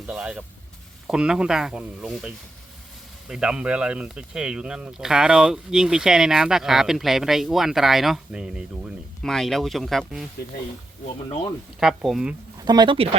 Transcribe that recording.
อันตรายกับ คนนะคุณตา คนลงไป ไปดำไปอะไรมันไปแช่อยู่งั้นมันก็ ขาเรายิ่งไปแช่ในน้ำถ้าขาเป็นแผลเป็นอะไรอ้วนอันตรายเนาะ นี่นี่ดูนี่ มาอีกแล้วผู้ชมครับ ปิดให้วัวมันนอน ครับผมทำไมต้องปิดไฟ